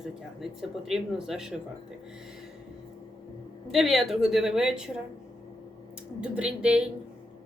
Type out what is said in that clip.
Затягнеться, потрібно зашивати. 9 година вечора. Добрий день.